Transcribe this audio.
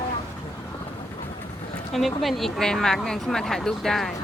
อันนี้ก็เป็นอีกแลนด์มาร์กหนึ่งที่มาถ่ายรูปได้